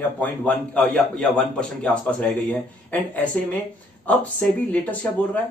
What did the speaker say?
या 0.1 या 1% के आसपास रह गई है। एंड ऐसे में अब सेबी लेटेस्ट क्या बोल रहा है?